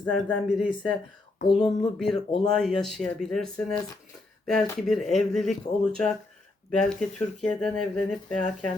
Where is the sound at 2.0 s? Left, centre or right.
Centre.